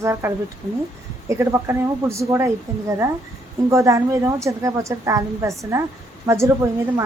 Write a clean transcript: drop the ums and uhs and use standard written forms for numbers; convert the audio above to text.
కలబెట్టుకుని ఇక్కడ పక్కనేమో పులుసు కూడా అయిపోయింది కదా. ఇంకో దాని మీద ఏమో చింతకాయ పచ్చడి తాలింపు వేస్తున్నా. మధ్యలో పొయ్యి మీద.